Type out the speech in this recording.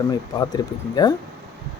பார்த்துருப்பீங்க.